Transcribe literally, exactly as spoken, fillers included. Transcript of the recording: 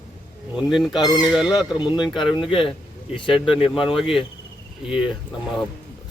ಮುಂದಿನ ಕಾನೂನಿಗೆಲ್ಲ ಅಥವಾ ಮುಂದಿನ ಕಾನೂನಿಗೆ ಈ ಶೆಡ್ ನಿರ್ಮಾಣವಾಗಿ ಈ ನಮ್ಮ.